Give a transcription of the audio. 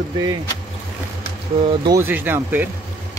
De 20 de amperi.